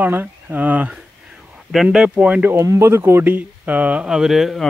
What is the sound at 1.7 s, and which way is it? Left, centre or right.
Speech, centre.